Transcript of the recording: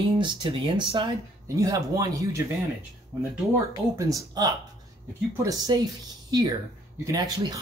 Leans to the inside, then you have one huge advantage. When the door opens up, if you put a safe here, you can actually